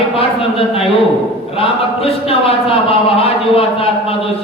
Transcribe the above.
पाठ समजत नाही हो. रामकृष्ण वाचा बाबा, हा जीवाचा आत्मा जो.